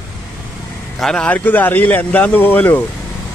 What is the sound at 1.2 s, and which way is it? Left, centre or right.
Speech, left.